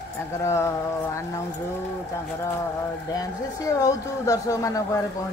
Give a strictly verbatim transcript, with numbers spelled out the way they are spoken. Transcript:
ତାଙ୍କର ଆନାଉନ୍ସ, ତାଙ୍କର ଡ୍ୟାନ୍ସ, ସିଏ ବହୁତ ଦର୍ଶକମାନଙ୍କ ପାଖରେ ପହଞ୍ଚି।